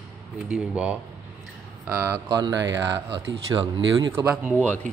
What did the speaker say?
Mình đi mình bó. Con này ở thị trường, nếu như các bác mua ở thị